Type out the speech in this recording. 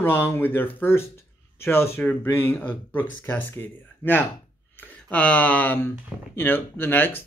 Wrong with your first trail shooter being a Brooks Cascadia. Now, you know, the next.